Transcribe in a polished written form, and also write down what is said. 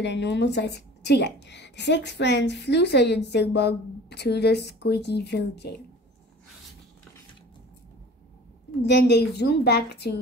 Their normal size to get. The six friends flew Sergeant Stinkbug to the squeaky building. Then they zoomed back to